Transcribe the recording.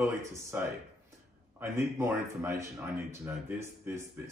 Early to say. I need more information. I need to know this, this, this.